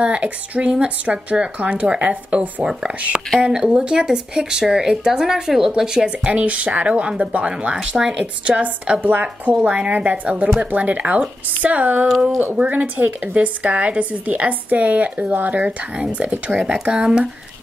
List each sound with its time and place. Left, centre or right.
0.0 s a woman's voice: right
2.6 s speech: centre
2.9 s a woman's voice: right
3.5 s a woman's voice: centre
9.0 s a woman's voice: right; by 17.3 s centre